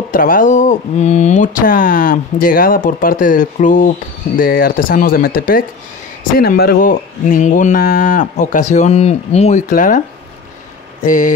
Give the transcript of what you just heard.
Trabado, mucha llegada por parte del Club de Artesanos de Metepec. Sin embargo, ninguna ocasión muy clara.